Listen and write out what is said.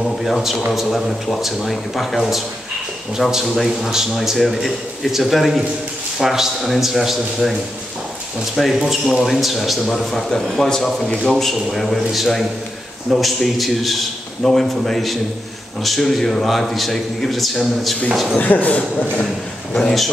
Won't be out till about 11 o'clock tonight. You're back out. I was out till late last night. It's a very fast and interesting thing. And it's made much more interesting by the fact that quite often you go somewhere where they say no speeches, no information, and as soon as you arrive they say, can you give us a 10-minute speech? And you